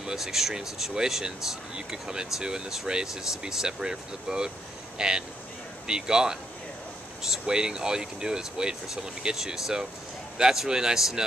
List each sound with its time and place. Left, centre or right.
0.0 s speech: centre